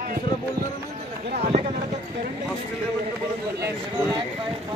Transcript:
दुसरं बोलणार.